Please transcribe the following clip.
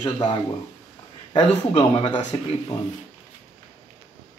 D'água. É do fogão, mas vai estar sempre limpando.